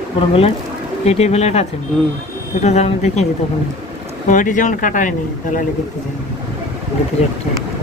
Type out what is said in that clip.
বড় বেলেট, এইটাই বেলেট আছে। এটা আমি দেখিয়েছি তখন, ওইটি যেমন কাটায়নি দালালি করতে যাই ভিতরে একটা।